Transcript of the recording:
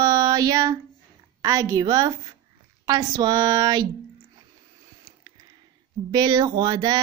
أجوف، قصواي. بالغداة.